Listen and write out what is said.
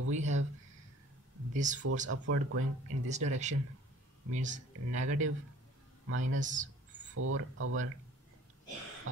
We have this force upward going in this direction, means negative minus 4 over.